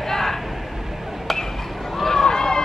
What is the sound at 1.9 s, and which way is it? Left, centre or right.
Run, centre.